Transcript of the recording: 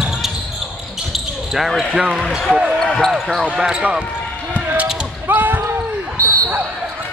Jarrett Jones puts John Carroll back up.